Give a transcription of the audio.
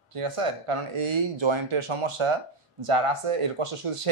ঠিক আছে? কারণ এই জয়েন্টের সমস্যা যার আছে এর কষ্ট শুধু সে।